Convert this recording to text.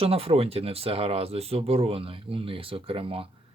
Що на фронті не все гаразд, ось з обороною у них, зокрема.